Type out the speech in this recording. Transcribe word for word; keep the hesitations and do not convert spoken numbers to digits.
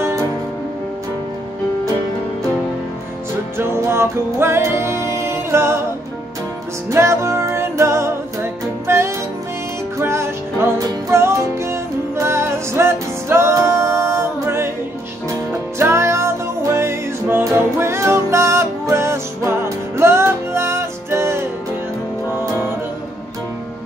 So don't walk away, love. There's never enough that could make me crash on the broken glass. Let the storm rage. I die on the waves, but I will not rest while love lies dead in the water.